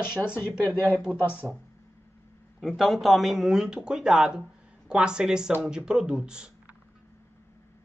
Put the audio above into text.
Chances de perder a reputação. Então tomem muito cuidado com a seleção de produtos.